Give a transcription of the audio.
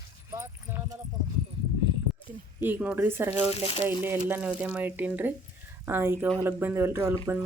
ಈಗ ನೋಡ್ರಿ, ಸರ್ಗ ಹೊಡ್ಲಿಕ್ಕ ಇಲ್ಲೇ ಎಲ್ಲ ನೈವೇದ್ಯ ಮಾಡಿ ಇಟ್ಟೀನಿ ರೀ. ಈಗ ಹೊಲಕ್ಕೆ ಬಂದೇವಲ್ರಿ, ಹೊಲಕ್ಕೆ ಬಂದ.